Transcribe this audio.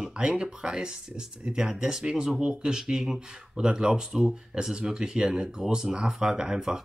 Eingepreist? Ist der deswegen so hoch gestiegen oder glaubst du, es ist wirklich hier eine große Nachfrage einfach?